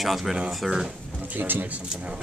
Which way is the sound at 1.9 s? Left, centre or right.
Right.